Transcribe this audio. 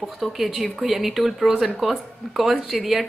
پښتو کې عجیب کو، یعنی ټول pros and cons چې دي.